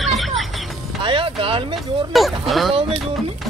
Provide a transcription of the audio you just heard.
आया गाल में जोर नहीं, हाथ पाँव में जोर नहीं।